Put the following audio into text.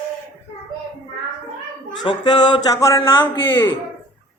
শক্তিবাবু চাকরের নাম কি?